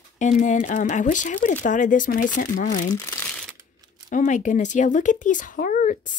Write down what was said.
And then I wish I would have thought of this when I sent mine. Oh my goodness. Yeah, look at these hearts.